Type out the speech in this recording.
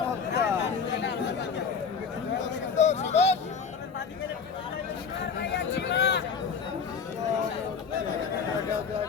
দেখা যাক।